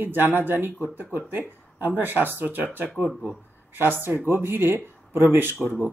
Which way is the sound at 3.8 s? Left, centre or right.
Right.